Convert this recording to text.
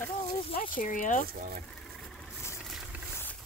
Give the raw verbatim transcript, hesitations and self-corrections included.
I don't lose my Cheerio. That's funny.